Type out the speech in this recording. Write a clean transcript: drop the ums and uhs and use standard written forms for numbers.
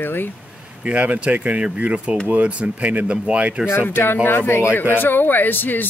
Really. You haven't taken your beautiful woods and painted them white or something horrible like that? It was always his.